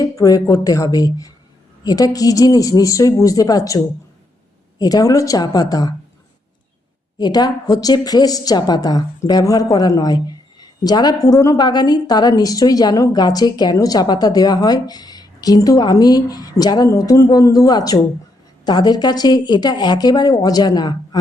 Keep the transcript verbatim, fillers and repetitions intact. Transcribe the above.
প্রয়োগ করতে হবে। এটা কি জিনিস নিশ্চয়ই বুঝতে পারছো, এটা হলো চা পাতা। এটা হচ্ছে ফ্রেশ চা পাতা, ব্যবহার করা নয়। যারা পুরনো বাগানি তারা নিশ্চয়ই জানো গাছে কেন চা পাতা দেওয়া হয়, কিন্তু আমি যারা নতুন বন্ধু আছো তাদের কাছে এটা একেবারে অজানা।